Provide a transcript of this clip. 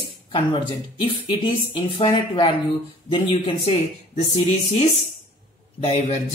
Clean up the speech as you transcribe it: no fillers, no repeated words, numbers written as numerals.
convergent. If it is infinite value, then you can say the series is divergent.